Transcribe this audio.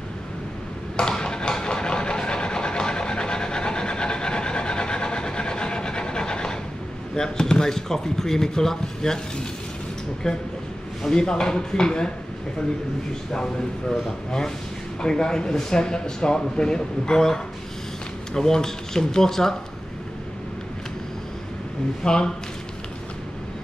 Yeah, so it's a nice coffee creamy colour. Yeah. Okay. I'll leave that little bit of cream there if I need to reduce it down any further. All right. Bring that into the centre at the start and bring it up to the boil. I want some butter in the pan.